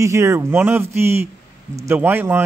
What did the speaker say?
Here, one of the white line.